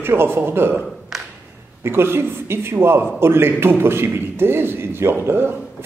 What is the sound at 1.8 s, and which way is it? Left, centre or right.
A man's voice, right.